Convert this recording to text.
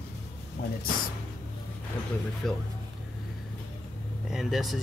when it's completely filled. And this is